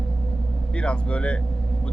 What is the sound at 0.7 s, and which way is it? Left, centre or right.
Speech, left.